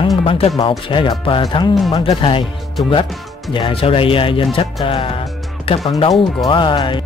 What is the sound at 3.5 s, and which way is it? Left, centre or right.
Speech, centre.